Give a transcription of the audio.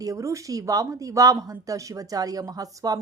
ಅವರು ಶ್ರೀ ವಾಮದೇವ ಮಹಂತ ಶಿವಾಚಾರ್ಯ ಮಹಾಸ್ವಾಮಿ.